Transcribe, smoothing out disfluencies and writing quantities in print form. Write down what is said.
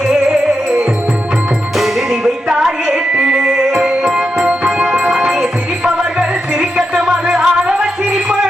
எழுதி வைத்தார் ஏட்டிலே. சிரிப்பவர்கள் சிரிக்கட்டும், அது ஆணவ சிரிப்பு.